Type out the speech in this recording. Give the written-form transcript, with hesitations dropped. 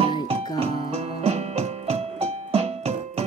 ないか。